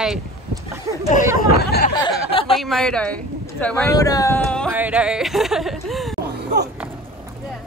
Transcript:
We moto. So moto. Moto.